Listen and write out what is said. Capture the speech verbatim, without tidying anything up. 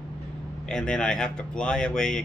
And then I have to fly away.